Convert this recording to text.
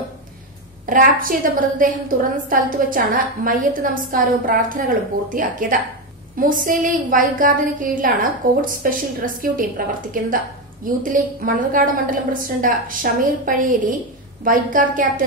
Rap ചെയ്ത മൃതദേഹം തുറന്ന സ്ഥലത്തുവച്ചാണ് മയ്യത്ത് നമസ്കാരവും പ്രാർത്ഥനകളും പൂർത്തിയാക്കിയത്. മുസ്ലിം ലീഗ് വൈറ്റ് ഗാർഡിന് കീഴിലാണ് Covid special rescue team പ്രവർത്തിക്കുന്നത്. യൂത്ത് ലീഗ് മണർകാട് മണ്ഡലം president Shameer Pazhayeri, white guard captain.